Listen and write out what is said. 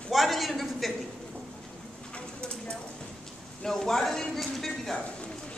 Why they leave in groups of 50? No, why they leave in groups of 50 though?